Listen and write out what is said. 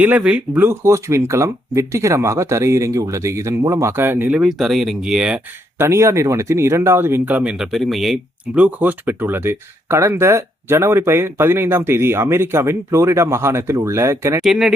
நிலவில் blue host விண்கலம் வெற்றிகரமாக தரையிறங்கி உள்ளது. இதன் மூலமாக நிலவில் தரையிறங்கிய தனியார் நிறுவனத்தின் இரண்டாவது விண்கலம் என்ற பெருமையை ப்ளூ ஹோஸ்ட் பெற்றுள்ளது. கடந்த ஜனவரி 15ஆம் தேதி அமெரிக்காவின் புளோரிடா மாகாணத்தில் உள்ள கென்னடி